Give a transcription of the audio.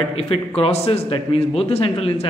But if it crosses, that means both the central incisors